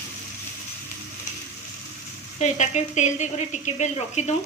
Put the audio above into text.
ତ ଏଟାକେ ତେଲ୍ ଦେଇକରି ଟିକେ ବେଲ୍ ରଖିଦଉଁ।